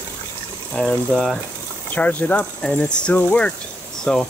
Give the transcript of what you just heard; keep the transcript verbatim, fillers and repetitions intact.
And uh, charged it up, and it still worked. So.